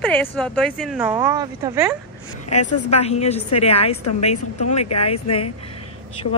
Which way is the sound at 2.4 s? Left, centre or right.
Left.